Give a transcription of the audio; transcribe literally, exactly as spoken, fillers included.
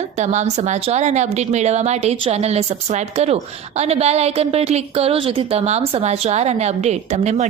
તમામ સમાચાર અને અપડેટ મેળવવા માટે ચેનલને સબસ્ક્રાઇબ કરો અને બેલ આઇકન પર ક્લિક કરો, જેથી તમામ સમાચાર અને અપડેટ તમને મળે.